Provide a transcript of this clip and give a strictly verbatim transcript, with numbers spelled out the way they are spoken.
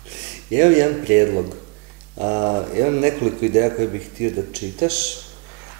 Ja imam jedan prijedlog. A, imam nekoliko ideja koje bih htio da čitaš.